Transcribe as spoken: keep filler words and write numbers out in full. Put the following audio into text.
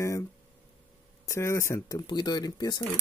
Se ve decente, un poquito de limpieza.